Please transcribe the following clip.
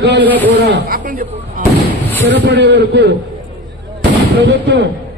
రకాలుగా కూడా స్థిరపడే వరకు ఈ ప్రభుత్వం.